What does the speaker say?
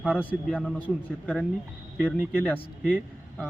शिफारसीत बियाणं नसून शेतकऱ्यांनी पेरणी केल्यास हे.